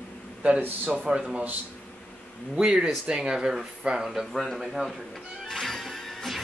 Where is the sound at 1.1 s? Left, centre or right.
Right.